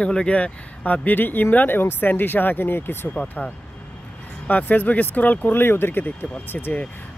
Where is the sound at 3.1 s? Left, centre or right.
Left.